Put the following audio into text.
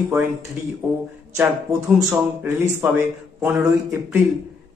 3.3 ও যার প্রথম song release পাবে 15ই এপ্রিল।